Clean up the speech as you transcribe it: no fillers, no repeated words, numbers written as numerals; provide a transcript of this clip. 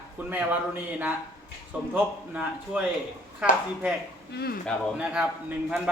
คุณแม่วารุณีนะ สมทบนะช่วยค่าซีแพค ครับผม นะครับ 1,000